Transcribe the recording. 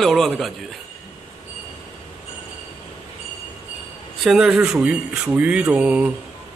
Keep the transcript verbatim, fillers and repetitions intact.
缭乱的感觉。现在是属于属于一种。